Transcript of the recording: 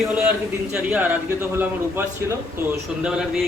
হলো আর কি দিনচারিয়া। আর আজকে তো হলো আমার উপাস ছিল, তো সন্ধ্যাবেলার দিকে।